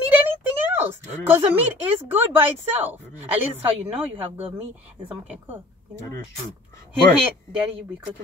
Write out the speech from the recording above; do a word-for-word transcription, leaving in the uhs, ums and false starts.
Need anything else. Because the meat is good by itself. At least how you know you have good meat and someone can cook. You know? That is true. Hint, hint, Daddy, you be cooking.